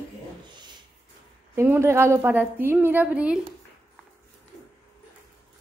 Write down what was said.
Tengo un regalo para ti, mira, Abril.